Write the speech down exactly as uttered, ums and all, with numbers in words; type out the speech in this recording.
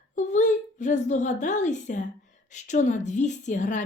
Ви вже здогадалися, що на двісті грамів